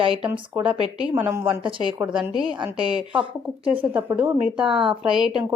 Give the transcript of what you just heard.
Items కూడా పెట్టి మనం వంట చేయకూడదండి. అంటే పప్పు కుక్ చేసేటప్పుడు మిగతా ఫ్రై ఐటమ్.